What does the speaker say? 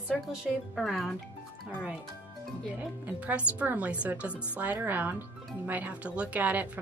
Circle shape around. All right. Yeah. And press firmly so it doesn't slide around. You might have to look at it from